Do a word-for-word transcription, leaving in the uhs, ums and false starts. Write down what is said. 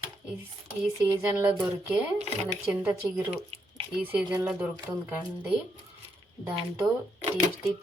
ఈ ఈ సీజన్లో దొరికే మన చింత చిగురు ఈ సీజన్లో దొరుకుతుంది కండి, దాంతో టేస్టీ.